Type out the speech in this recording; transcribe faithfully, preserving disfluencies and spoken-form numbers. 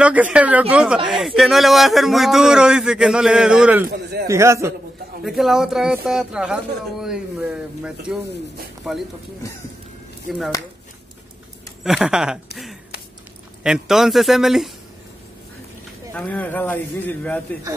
Lo que se preocupa, que no le voy a hacer muy no, duro, dice que no le dé duro el pijazo. Es que la otra vez estaba trabajando y me metió un palito aquí y me abrió. Entonces, Emily. A mí me jala difícil, fíjate.